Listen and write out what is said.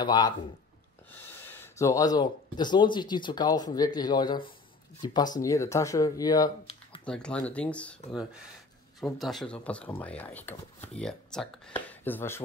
Erwarten. So, also es lohnt sich, die zu kaufen, wirklich, Leute. Die passen in jede Tasche. Hier, eine kleine Dings, eine Schwimmtasche. So, pass, komm mal her, ich komm. Hier, zack. Ist verschwunden.